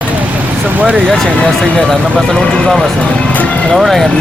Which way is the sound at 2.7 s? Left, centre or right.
Centre.